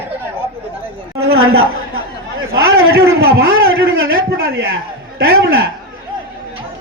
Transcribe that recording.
அண்டா. மாடை வெட்டி விடுங்கப்பா, மாடை வெட்டி விடுங்க, லேட் பண்ணாதீங்க, டைம்ல.